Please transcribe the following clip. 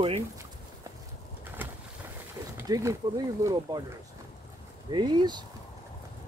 Is digging for these little buggers. These?